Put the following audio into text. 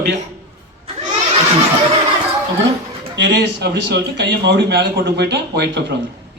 அப்படியே அப்புறம் எரேஸ் அப்படின்னு சொல்லிட்டு கையை மறுபடியும் மேலே கொண்டு போயிட்டா ஒயிட் பேப்பர் வந்துடும்.